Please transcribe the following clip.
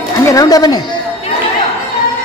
ಹಂಗೆ ರೌಂಡ ಬನ್ನಿ.